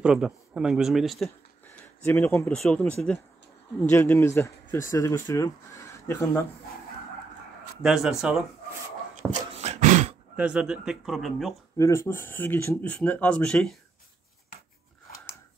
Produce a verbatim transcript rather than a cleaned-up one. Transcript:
Problem. Hemen gözüme ilişti. Zemini komple su yalıtım istedi. İncelediğimizde şöyle size de gösteriyorum. Yakından derzler sağlam. Derzlerde pek problem yok. Görüyorsunuz, süzgecin üstünde az bir şey.